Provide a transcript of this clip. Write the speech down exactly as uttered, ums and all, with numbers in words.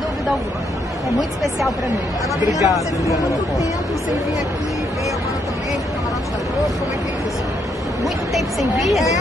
Dúvida alguma. É muito especial para mim. Agora, Obrigado, Eliana, você ficou muito tempo sem vir aqui, veio agora também pro Camarote da Globo, como é que é isso? Muito tempo sem vir? É.